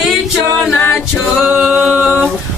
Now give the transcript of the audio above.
Icho nacho.